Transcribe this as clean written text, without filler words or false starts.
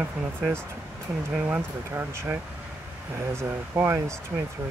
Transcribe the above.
From the first 2021 to the current shape. It has a YS23.